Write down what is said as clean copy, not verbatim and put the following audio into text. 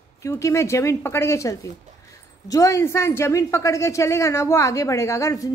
क्योंकि मैं ज़मीन पकड़ के चलती हूँ। जो इंसान ज़मीन पकड़ के चलेगा ना वो आगे बढ़ेगा। अगर।